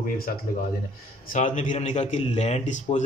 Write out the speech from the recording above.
साथ लगा देना। साथ में फिर हमने कहा कि लैंड डिस्पोजल।